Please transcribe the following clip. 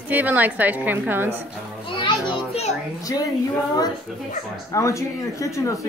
Steven likes ice cream cones. And I do too. Jen, you want one? I want you in the kitchen though, so